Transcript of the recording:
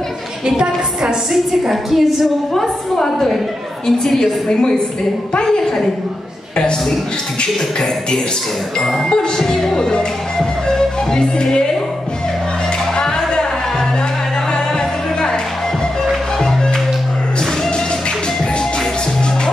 Итак, скажите, какие же у вас, молодой, интересные мысли? Поехали! Слышь, ты че такая дерзкая, а? Больше не буду. Веселей. А, да, давай, давай, давай, зажигай. Слышь, ты че такая дерзкая?